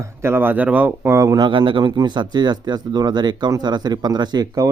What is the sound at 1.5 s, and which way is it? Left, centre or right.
Speech, right.